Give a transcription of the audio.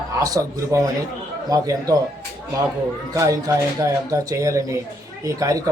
ఆశ గురుభావని మాకు ఎంతో మాకు ఇంకా ఇంకా ఇంకా ఎంత చేయాలని ఈ కార్యక్రమం.